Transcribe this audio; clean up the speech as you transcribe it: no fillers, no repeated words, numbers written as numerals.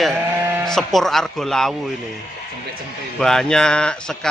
Sepur Argolawu ini. Banyak sekali.